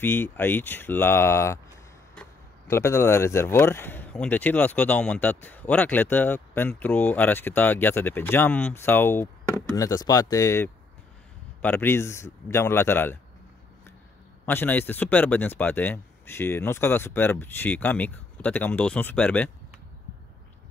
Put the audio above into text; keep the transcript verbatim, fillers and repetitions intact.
Fi aici la clapeta la rezervor, unde cei de la Skoda au montat o racletă pentru a rașcheta gheața de pe geam sau lunetă spate, parbriz, geamuri laterale. Mașina este superbă din spate și nu Skoda Superb, ci Kamiq, cu toate că amândouă sunt superbe.